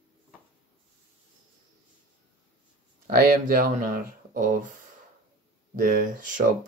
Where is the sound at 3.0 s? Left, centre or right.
Right.